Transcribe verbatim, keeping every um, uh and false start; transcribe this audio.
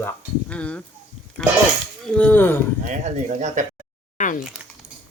อืมเอา เออ ไหนอันนี้ก็ยังแต่ อืม